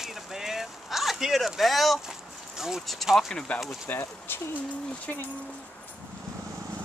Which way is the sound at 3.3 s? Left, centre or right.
Centre.